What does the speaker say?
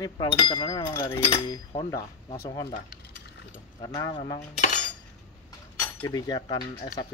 Ini problem internalnya memang dari Honda, langsung Honda gitu. Karena memang kebijakan ESAF.